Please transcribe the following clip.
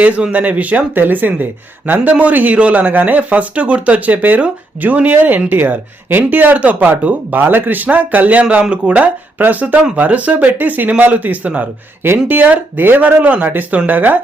Craze ఉందనే విషయం తెలిసిందే. నందమూరి హీరోలు అనగానే ఫస్ట్ గుర్తొచ్చే పేరు జూనియర్ ఎన్టీఆర్. ఎన్టీఆర్తో పాటు బాలకృష్ణ, కళ్యాణ్ రామ్లు కూడా ప్రస్తుతం వరుస పెట్టి సినిమాలు తీస్తున్నారు. ఎన్టీఆర్ దేవరలో నటిస్తుండగా